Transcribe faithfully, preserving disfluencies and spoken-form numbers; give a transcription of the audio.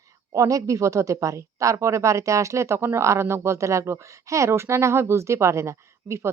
অনেক বিপদ হতে পারে। তারপরে বাড়িতে আসলে তখন আরণ্যক বলতে লাগলো, হ্যাঁ, রোশনা না হয় বুঝতে পারে না বিপদ।